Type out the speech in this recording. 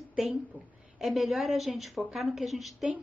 Tempo. É melhor a gente focar no que a gente tem.